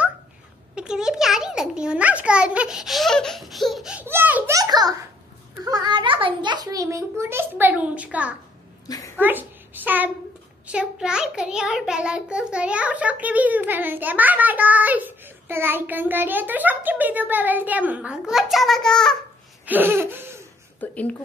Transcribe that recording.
मैं कितनी प्यारी लग रही हूँ ना स्कर्ट में। ये देखो हमारा बन गया स्विमिंग पूल इस बलून्स का। और सब सब्सक्राइब करिए और बेल आइकन करिए और सबके वीडियो पे मिलते हैं। Bye bye guys. Bell icon करिए तो सबके वीडियो पे मिलते हैं। मम्मा को अच्छा लगा। तो इनको।